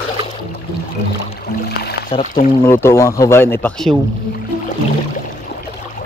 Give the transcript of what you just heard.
Sarap tong luto mga kabayan ay paksiw.